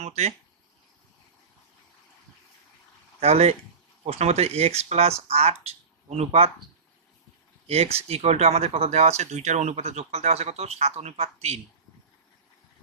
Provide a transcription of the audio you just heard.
মতে তাহলে প্রশ্ন মতে এক্স প্লাস 8 অনুপাত x equal to আমাদের কত দেওয়া আছে? দুইটার অনুপাতে যোগফল দেওয়া আছে কত? 7:3।